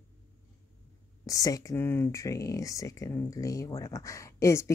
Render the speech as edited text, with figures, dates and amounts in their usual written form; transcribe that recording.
Secondly, whatever, is